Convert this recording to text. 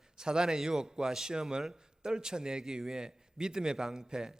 사단의 유혹과 시험을 떨쳐내기 위해 믿음의 방패,